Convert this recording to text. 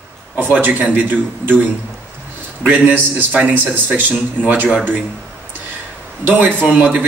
of what you can be doing. Greatness is finding satisfaction in what you are doing. Don't wait for motivation.